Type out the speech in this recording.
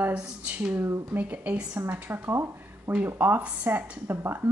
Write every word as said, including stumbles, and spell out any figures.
Was to make it asymmetrical, where you offset the button.